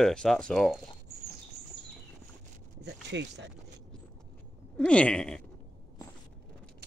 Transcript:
That's all. Is that true, Sandy? Yeah.